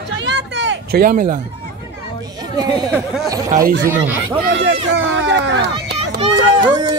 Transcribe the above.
Choyámela. Ahí sí no. ¡Vamos, Yeka! Uy, uy,